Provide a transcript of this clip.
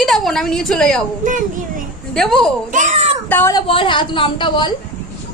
দেবো না, আমি নিয়ে চলে যাবো। দেবো তাহলে বল, হ্যাঁ তুই নামটা বল।